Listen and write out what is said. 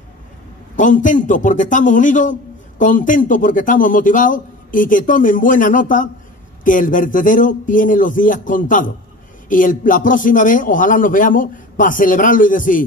Contentos porque estamos unidos, contentos porque estamos motivados y que tomen buena nota que el vertedero tiene los días contados. Y la próxima vez ojalá nos veamos para celebrarlo y decir: